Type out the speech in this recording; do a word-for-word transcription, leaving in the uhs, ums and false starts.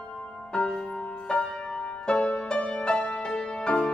(no speech)